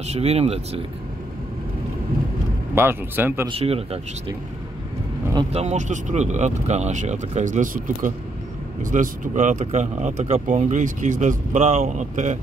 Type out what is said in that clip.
Ще видим, деца вика. Баш до център ще видя как ще стигне. А там още строят. А така, наши, а така, излез от тука. Излез от тука, а така по-английски излез. Браво на те.